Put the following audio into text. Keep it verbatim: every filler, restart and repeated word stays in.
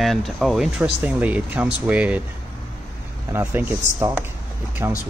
And oh, interestingly, it comes with, and I think it's stock, it comes